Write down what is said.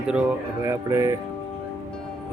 મિત્રો, હવે આપણે.